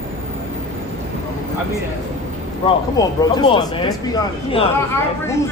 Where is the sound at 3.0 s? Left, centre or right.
Centre.